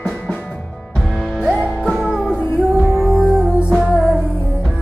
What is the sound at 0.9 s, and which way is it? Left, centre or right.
Music, centre.